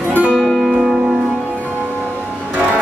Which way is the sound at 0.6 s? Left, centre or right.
Centre.